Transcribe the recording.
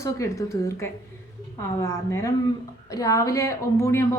ദിവസമൊക്കെ എടുത്ത് തീർക്കാൻ. അന്നേരം രാവിലെ 9 മണിയാകുമ്പോൾ.